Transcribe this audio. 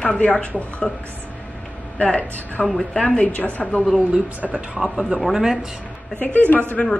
Have the actual hooks that come with them. They just have the little loops at the top of the ornament. I think these must have been